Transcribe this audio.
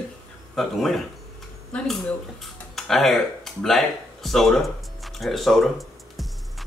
About to win. I need milk. I had black soda. I had soda.